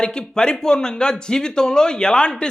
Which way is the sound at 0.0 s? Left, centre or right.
Left.